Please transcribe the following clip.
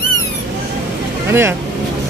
Ano yan?